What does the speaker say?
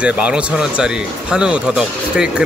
이제 15,000원짜리 한우 더덕 스테이크.